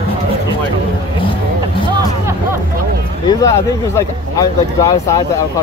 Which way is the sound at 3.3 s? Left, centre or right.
Centre.